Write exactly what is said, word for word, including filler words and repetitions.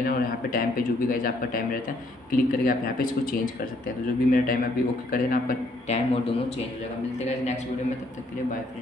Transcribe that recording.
और यहाँ पे टाइम पे जो भी गाइस आपका टाइम रहता है क्लिक करके आप यहाँ पे इसको चेंज कर सकते हैं। तो जो भी मेरा टाइम अभी ओके कर देना, आपका टाइम और दोनों चेंज हो जाएगा। मिलते हैं guys next video में, तब तक के लिए बाय फ्रेंड।